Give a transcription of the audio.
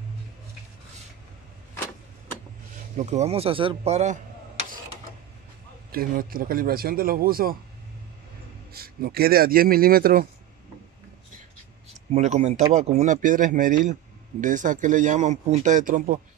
Lo que vamos a hacer para que nuestra calibración de los buzos nos quede a 10 milímetros, como le comentaba, con una piedra esmeril de esa que le llaman punta de trompo.